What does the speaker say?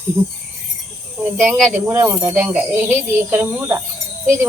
ডেঙ্গা দি মুড়া মুড়া ডেঙ্গা, এই দিয়ে করে মুড়া এই।